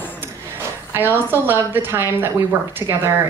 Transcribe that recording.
I also love the time that we worked together.